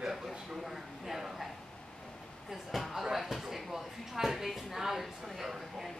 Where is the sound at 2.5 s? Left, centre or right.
Centre.